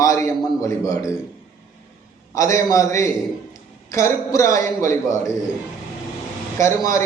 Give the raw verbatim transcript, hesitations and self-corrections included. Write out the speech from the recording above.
மாரியம்மன் வழிபாடு. அதே மாதிரி கருப்புராயன் வழிபாடு, கருமாரி.